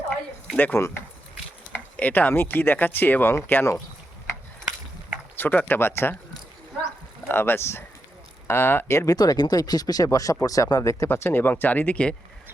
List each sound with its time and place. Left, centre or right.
0.5 s speech: left
0.8 s speech: left
1.7 s speech: left
5.4 s speech: left
7.3 s speech: left
9.0 s speech: left
11.1 s speech: left